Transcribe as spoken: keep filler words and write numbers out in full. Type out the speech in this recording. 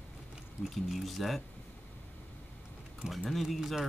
We can use that. Come on, none of these are